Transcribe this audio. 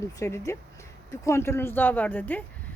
Söyledi. Bir kontrolünüz daha var dedi.